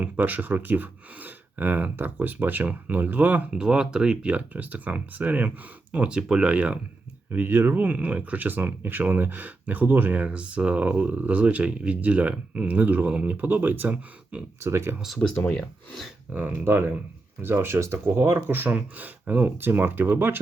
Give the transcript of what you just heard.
Перших років. Так, ось бачимо 0,2, 2, 3, 5. Ось така серія. Ну, ці поля я відірву. Ну, якщо чесно, якщо вони не художні, я зазвичай відділяю. Ну, не дуже воно мені подобається. Ну, це таке особисто моє. Далі взяв щось такого аркушу. Ну, ці марки ви бачите.